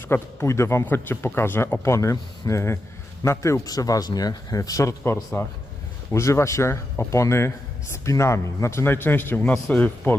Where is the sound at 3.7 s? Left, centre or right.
Left.